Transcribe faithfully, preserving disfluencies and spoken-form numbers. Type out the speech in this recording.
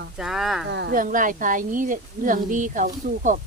จ้า เรื่องรายภายนี้เรื่องดีเขาสู่ครอบ